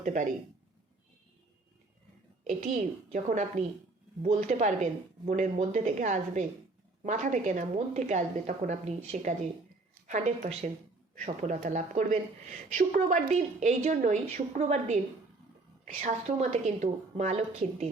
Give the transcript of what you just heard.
পারি। এটি যখন আপনি বলতে পারবেন, মনের মধ্যে থেকে আসবে, মাথা থেকে না, মন থেকে আসবে, তখন আপনি সে কাজে 100% সফলতা লাভ করবেন। শুক্রবার দিন এই জন্যই, শুক্রবার দিন শাস্ত্রমতে কিন্তু মা লক্ষ্মীর দিন।